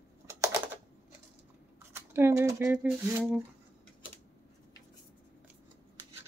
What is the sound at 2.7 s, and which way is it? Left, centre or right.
Speech, centre.